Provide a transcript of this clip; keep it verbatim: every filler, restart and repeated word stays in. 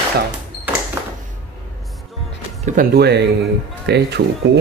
Sau cái phần đuôi cái chủ cũ.